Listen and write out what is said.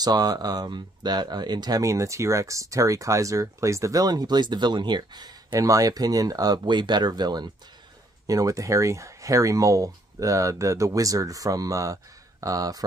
Saw that in Tammy and the T-Rex, Terry Kiser plays the villain. He plays the villain here. In my opinion, a way better villain. You know, with the hairy mole, the wizard from